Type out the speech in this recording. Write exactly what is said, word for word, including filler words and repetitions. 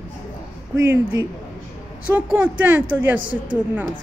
Quindi sono contenta di essere tornata.